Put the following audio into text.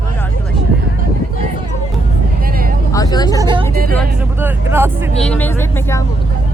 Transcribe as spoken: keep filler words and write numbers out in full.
Böyle arkadaşlar. Arkadaşlar mezuniyet yapıyorlar. Biz de burada rahatsız ediyoruz. Yeni mezuniyet mekanı bulduk.